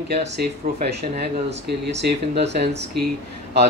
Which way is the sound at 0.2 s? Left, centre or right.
Right.